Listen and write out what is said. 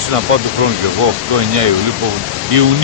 Να πάω του χρόνου κι εγώ, 8-9 Ιουλίου, Ιουνίου.